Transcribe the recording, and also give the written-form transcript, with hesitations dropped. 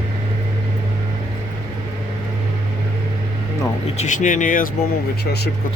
No i ciśnienie jest, bo mówię, trzeba szybko.